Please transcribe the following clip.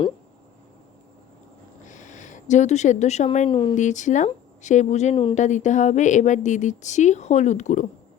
যেহেতু সেদ্ধর সময় নুন দিয়েছিলাম সেই বুঝে নুনটা দিতে হবে। এবার দিয়ে দিচ্ছি হলুদ গুঁড়ো।